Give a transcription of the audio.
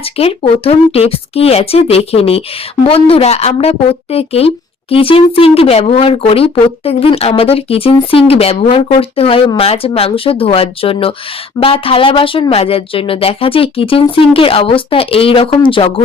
আজকের প্রথম টিপস কি আছে দেখে নিই। বন্ধুরা, আমরা প্রত্যেকেই কিচেন সিঙ্ক ব্যবহার করি। প্রত্যেকদিন আমাদের কিচেন সিঙ্ক ব্যবহার করতে হয় মাছ মাংস ধোয়ার জন্য বা থালা বাসন মাজার জন্য। দেখা যায় কিচেন সিঙ্কের অবস্থা এই রকম।